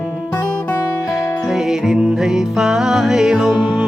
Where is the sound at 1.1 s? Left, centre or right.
Centre.